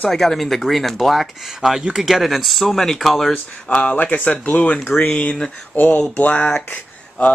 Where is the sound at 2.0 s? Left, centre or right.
Centre.